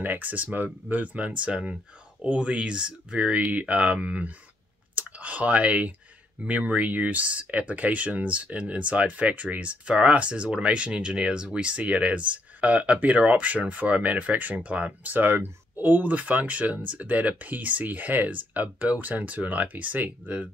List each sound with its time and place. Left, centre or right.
0.0 s speech: right
15.1 s speech: right